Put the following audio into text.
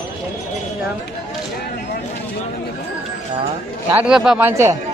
యాటికి మంచి.